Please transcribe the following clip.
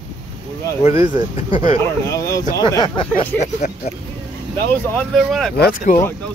What about it? What is it? I don't know. That was on there. That was on there when I bought the truck. That's cool. That was